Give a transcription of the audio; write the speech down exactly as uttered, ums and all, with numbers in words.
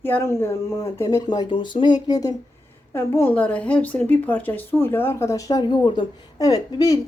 Yarım demet maydanozumu ekledim. Bunları hepsini bir parça suyla arkadaşlar yoğurdum. Evet, bir.